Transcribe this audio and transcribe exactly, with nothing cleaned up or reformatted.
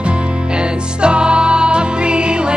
And stop feeling.